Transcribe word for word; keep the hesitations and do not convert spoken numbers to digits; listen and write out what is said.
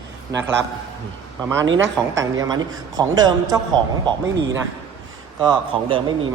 นะครับ ประมาณนี้นะของแต่งมีประมาณนี้ของเดิมเจ้าของบอกไม่มีนะ ก็ของเดิมไม่มี